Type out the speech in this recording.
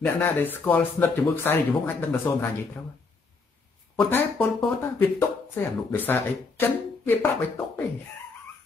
អ្នកណាដែលស្គាល់ស្និទ្ធជាមួយខ្សែរាជវង្សអាចដឹងថាសូនរានិយាយត្រូវ ប៉ុន្តែប៉ុលពតវាទុកសីហនុដោយសារអីចិនវាប្រាប់ឲ្យទុកទេ។